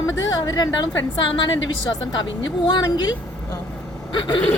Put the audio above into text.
അവർ രണ്ടാളും ഫ്രണ്ട്സ് ആണെന്നാണ് എന്റെ വിശ്വാസം. കവിഞ്ഞു പോവാണെങ്കിൽ.